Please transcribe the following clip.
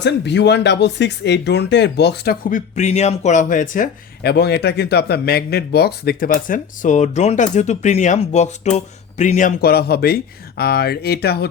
V166 এই ড্রোনটার বক্সটা খুবই প্রিমিয়াম করা হয়েছে এবং এটা কিন্তু আপনার ম্যাগনেট বক্স দেখতে পাচ্ছেন। সো ড্রোনটা যেহেতু প্রিমিয়াম, বক্সটাও প্রিমিয়াম করা হবেই। আর এটা